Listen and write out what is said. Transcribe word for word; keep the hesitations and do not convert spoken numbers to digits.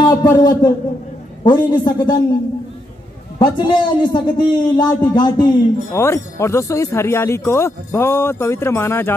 पर्वत उड़ी नहीं सकदन, बचले नहीं सकती लाठी घाटी। और और दोस्तों इस हरियाली को बहुत पवित्र माना जाता।